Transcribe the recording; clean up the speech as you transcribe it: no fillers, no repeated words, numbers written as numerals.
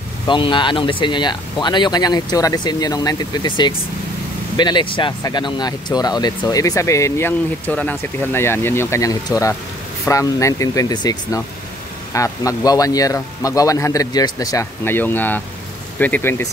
Kung anong disenyo niya, kung ano yung kanyang hitsura disenyo noong 1926, binalik siya sa ganong hitsura ulit. So ibig sabihin, yung hitsura ng City Hall na yan, yan yung kanyang hitsura from 1926, no? At magwa 1 year, magwa 100 years na siya ngayong 2026.